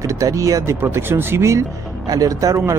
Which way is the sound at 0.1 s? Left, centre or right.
Right.